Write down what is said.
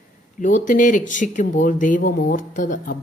ലോത്തിനെ രക്ഷിക്കുമ്പോൾ ദൈവം ഓർത്തത്.